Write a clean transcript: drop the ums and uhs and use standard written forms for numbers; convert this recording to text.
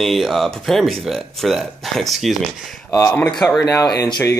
Prepare me for that. Excuse me. I'm going to cut right now and show you